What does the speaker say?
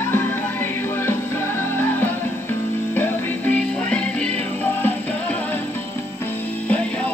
Wayward son, there'll be peace when you are done. Lay your